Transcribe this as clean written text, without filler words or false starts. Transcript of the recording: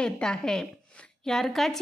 लेता है. யாருக்காச்சும்.